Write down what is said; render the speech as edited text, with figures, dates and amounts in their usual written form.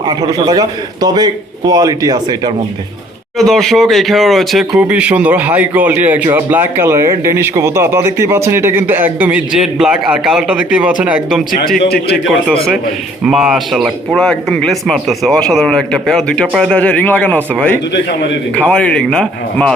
1800 টাকা, তবে কোয়ালিটি আছে এটার মধ্যে। দর্শক, এখানে রয়েছে খুবই সুন্দর হাই কোয়ালিটির একটা ব্ল্যাক কালারের ডেনিশ কবুতর। আপনারা দেখতেই পাচ্ছেন এটা কিন্তু একদমই জেড ব্ল্যাক, আর কালারটা দেখতেই পাচ্ছেন একদম চিক চিক চিক চিক করতেছে, মাশাআল্লাহ, পুরো একদম গ্লেস মারতেছে। অসাধারণ একটা পেয়ার। দুইটা পায়ে দেখা যায় রিং লাগানো আছে ভাই। দুটোই খামারি রিং। খামারি রিং না?